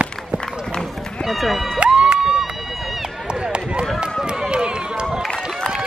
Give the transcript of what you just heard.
That's right.